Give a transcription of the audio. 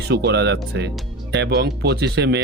Issue করা যাচ্ছে এবং 25শে মে।